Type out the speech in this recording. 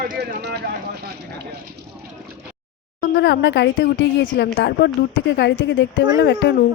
বন্ধুরা, আমরা গাড়িতে উঠে গিয়েছিলাম, তারপর দূর থেকে গাড়ি থেকে দেখতে পেলাম একটা নৌকা।